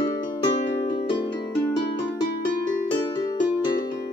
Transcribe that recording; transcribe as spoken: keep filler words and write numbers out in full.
(no speech)